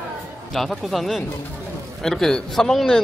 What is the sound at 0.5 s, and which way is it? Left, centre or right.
A man's voice, centre.